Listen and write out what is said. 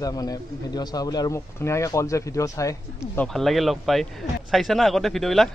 মানে ভিডিঅ' চোৱা বুলি আৰু মোক ধুনীয়াকৈ ক'ল যে ভিডিঅ' চাই, তো ভাল লাগিল লগ পাই। চাইছে না আগতে ভিডিঅ'বিলাক?